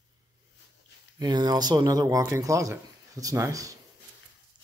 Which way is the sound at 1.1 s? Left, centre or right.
Centre.